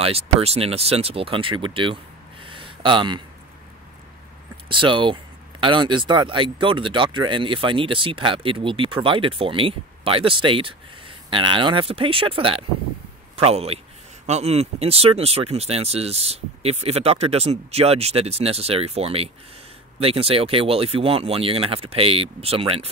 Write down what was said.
Person in a sensible country would do. So I don't, it's not, I go to the doctor, and if I need a CPAP, it will be provided for me by the state, and I don't have to pay shit for that. Probably. Well, in certain circumstances, if a doctor doesn't judge that it's necessary for me, they can say, okay, well, if you want one, you're going to have to pay some rent.